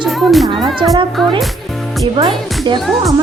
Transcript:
কিছুক্ষণ নাড়াচাড়া করে এবার দেখো আমার।